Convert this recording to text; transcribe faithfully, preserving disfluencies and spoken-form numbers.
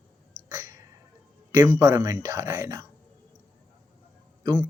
Temperament হারায় না এবং।